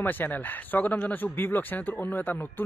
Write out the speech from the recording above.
My channel. স্বাগতম জনাইছোঁ B blog চেনেলটোৰ অন্য এটা নতুন।